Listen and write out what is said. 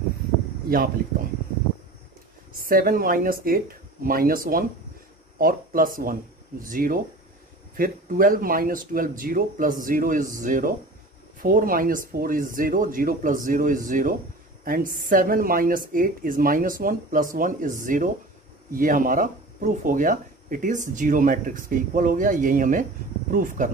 यहाँ पे लिखता हूँ 7 माइनस 8 माइनस 1 और प्लस 1 0, फिर 12 minus 12 0 plus 0 is 0, 4 minus 4 is 0, 0 plus 0 is 0 and 7 minus 8 is minus 1 plus 1 is 0। ये हमारा प्रूफ हो गया, it is 0 matrix के इक्वल हो गया। यही हमें प्रूफ करना।